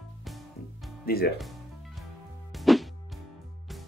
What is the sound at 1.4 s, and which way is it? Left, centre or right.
Music, centre.